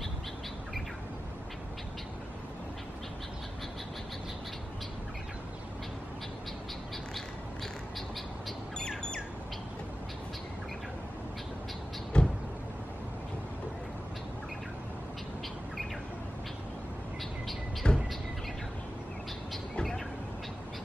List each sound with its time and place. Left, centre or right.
8.7 s squawk: centre
12.1 s vehicle: centre
17.8 s bird: centre